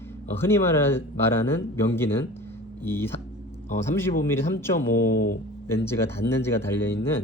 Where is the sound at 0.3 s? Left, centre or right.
Centre.